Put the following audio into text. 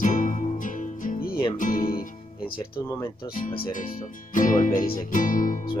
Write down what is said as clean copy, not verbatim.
Y en ciertos momentos hacer esto y volver y seguir.